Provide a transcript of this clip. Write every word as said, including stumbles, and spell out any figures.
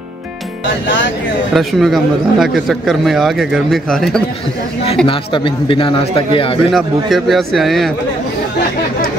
रश्मि का मदाना के चक्कर में आके घर में खा रहे हैं। नाश्ता बिना नाश्ता किए आ गए, बिना भूखे प्यासे आए हैं।